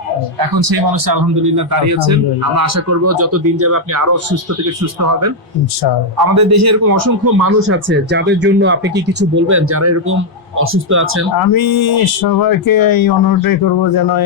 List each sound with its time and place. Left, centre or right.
0.3 s a man's voice: right
6.3 s speech: right
11.3 s speech: left